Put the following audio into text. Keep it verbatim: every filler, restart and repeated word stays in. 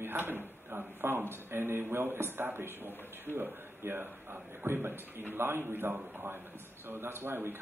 We haven't um, found any well-established or mature yeah, um, equipment in line with our requirements. So that's why we.